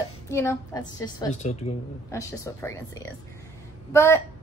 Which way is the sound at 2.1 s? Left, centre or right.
Centre.